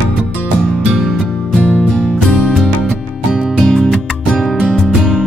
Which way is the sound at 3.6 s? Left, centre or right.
Centre.